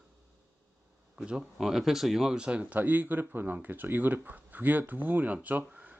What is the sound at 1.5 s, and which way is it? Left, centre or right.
Speech, centre.